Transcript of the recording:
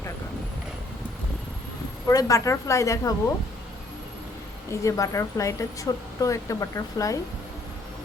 টাকা। পরে বাটারফ্লাই দেখাবো। এই যে বাটারফ্লাইটা, ছোট্ট একটা বাটারফ্লাই।